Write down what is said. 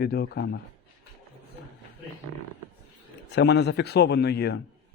Відеокамер. Це в мене зафіксовано є.